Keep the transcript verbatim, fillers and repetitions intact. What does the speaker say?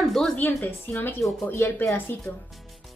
Dos dientes, si no me equivoco, y el pedacito.